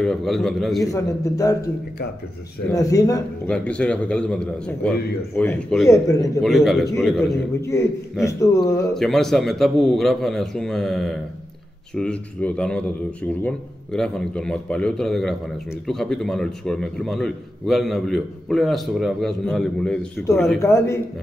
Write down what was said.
Έγραφε καλές μαντινάδες. Ήρθανε την Τετάρτη στην Αθήνα. Ο Καρκλής έγραφε καλές μαντινάδες. Ο ίδιος. Πολύ καλές, πολύ καλές. Από εκεί, Ναι. Και μάλιστα μετά που γράφανε, ας πούμε, στους δίσκους τα ονόματα των στιχουργών, γράφανε και το όνομα του. Παλαιότερα δεν γράφανε, ας πούμε. Και του είχα πει του Μανώλη του σχολείου, του λέω, Μανώλη, βγάλε ένα βιβλίο. Μου λέει, άστο, βρε, βγάζουν άλλοι, μου λέει, Στο στιχουργοί. Αρκάδι.